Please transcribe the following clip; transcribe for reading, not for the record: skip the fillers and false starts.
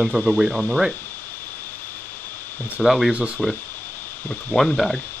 Of the weight on the right. And so that leaves us with one bag.